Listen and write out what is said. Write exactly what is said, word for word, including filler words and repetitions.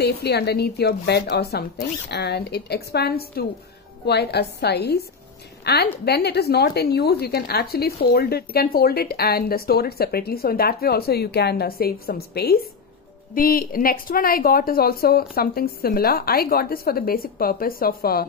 Safely underneath your bed or something, and it expands to quite a size. And when it is not in use, you can actually fold it. You can fold it and store it separately. So in that way also you can uh, save some space. The next one I got is also something similar. I got this for the basic purpose of uh,